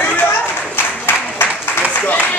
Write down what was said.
Let's go.